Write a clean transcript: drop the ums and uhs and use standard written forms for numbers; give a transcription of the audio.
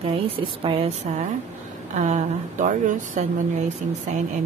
Guys, is para sa Taurus, Sun, Moon, Rising Sign, and